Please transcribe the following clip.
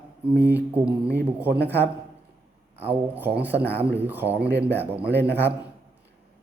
มีกลุ่มมีบุคคลนะครับ เอาของสนามหรือของเรียนแบบออกมาเล่นนะครับ